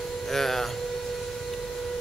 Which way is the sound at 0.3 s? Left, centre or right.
Centre.